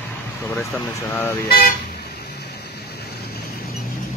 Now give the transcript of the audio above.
sobre esta mencionada vía.